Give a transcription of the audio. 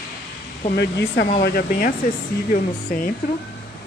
Como eu disse, é uma loja bem acessível no centro.